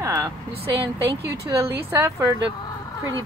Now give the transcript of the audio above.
Yeah, you saying thank you to Elisa for the pretty